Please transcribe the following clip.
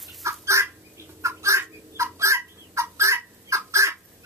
(no speech)